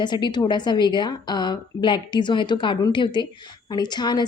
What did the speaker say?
त्यासाठी थोडासा वेगळा ब्लॅक टी जो आहे तो काढून ठेवते आणि छान.